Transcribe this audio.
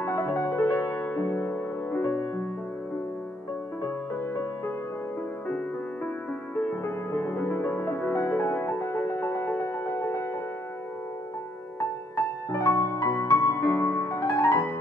(no speech)